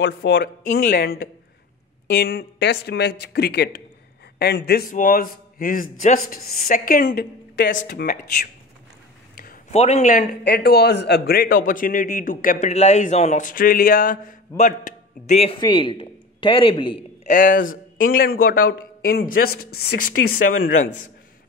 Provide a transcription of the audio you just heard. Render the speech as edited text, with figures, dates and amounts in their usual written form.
For England in Test match cricket, and this was his just second Test match. For England, it was a great opportunity to capitalize on Australia, but they failed terribly as England got out in just 67 runs.